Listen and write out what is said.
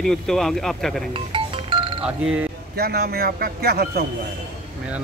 नहीं होती तो आगे आप क्या करेंगे? आगे क्या नाम है आपका, क्या हादसा हुआ है? मेरा।